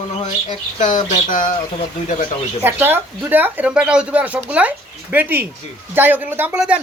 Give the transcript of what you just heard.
মনে হয় একটা বেটা অথবা দুইটা বেটা হইতে পারে। একটা দুইটা এরকম বেটা হইতে পারে, আর সবগুলাই বেটি। যাই হোক, এগুলো দাম বলে দেন।